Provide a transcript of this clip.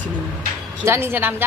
জানি জানি, আমি।